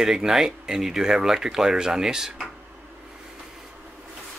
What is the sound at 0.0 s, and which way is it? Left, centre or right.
Speech, centre.